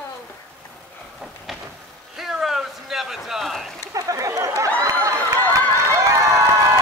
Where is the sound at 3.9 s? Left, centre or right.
Right.